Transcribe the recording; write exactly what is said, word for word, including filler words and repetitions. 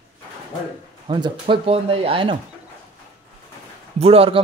हुन्छ, खोइ पवन दाइ आएन? बुढो अर्को।